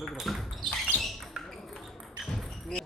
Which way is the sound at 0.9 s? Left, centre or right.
Left.